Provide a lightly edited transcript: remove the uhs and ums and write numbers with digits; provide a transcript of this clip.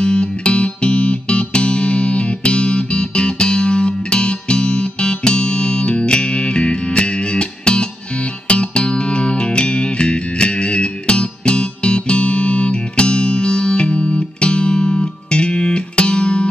(no speech)